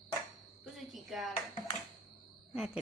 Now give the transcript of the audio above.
พฤศจิกาเหรอ น่าจะ